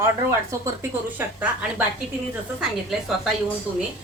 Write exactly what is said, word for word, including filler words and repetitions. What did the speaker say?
Order व्हॉट्सअपवरती करू शकता आणि बाकी तिने जसं सांगितलंय, स्वतः येऊन तुम्ही.